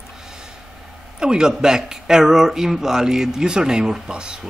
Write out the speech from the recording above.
And we got back error, invalid username or password.